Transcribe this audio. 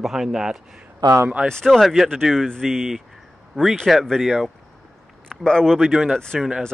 Behind that. I still have yet to do the recap video, but I will be doing that soon as